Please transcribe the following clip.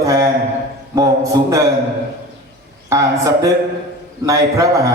แทนโมงสูงเนิน อ่านสำนึกในพระมหา